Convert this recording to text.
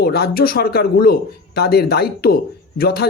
রাজ্য সরকারগুলো তাদের দায়িত্ব যথা।